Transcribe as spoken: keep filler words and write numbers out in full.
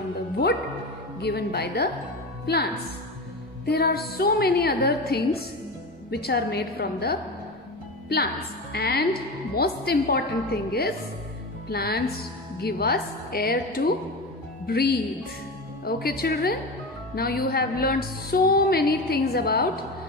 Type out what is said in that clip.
The wood given by the plants. There are so many other things which are made from the plants, and most important thing is plants give us air to breathe. Okay children, now you have learned so many things about.